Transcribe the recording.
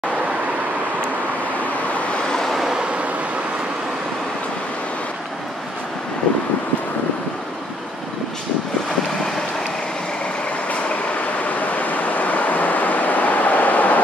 (no speech)